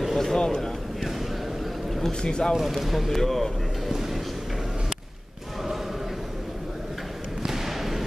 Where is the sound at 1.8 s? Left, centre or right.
Centre.